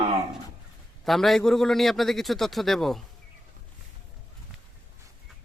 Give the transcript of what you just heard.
তো আমরা এই গরুগুলো নিয়ে আপনাদের কিছু তথ্য দেব।